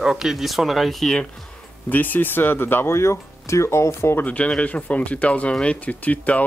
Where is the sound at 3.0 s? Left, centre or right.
Left.